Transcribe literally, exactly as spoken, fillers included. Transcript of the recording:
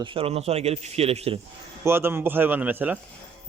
Arkadaşlar, ondan sonra gelip çiftçi eleştirin. Bu adamın bu hayvanı mesela.